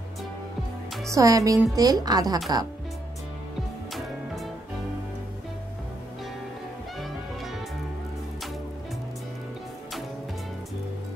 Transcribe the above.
Soybean তেল আধা cup.